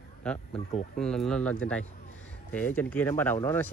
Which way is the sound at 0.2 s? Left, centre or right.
Centre.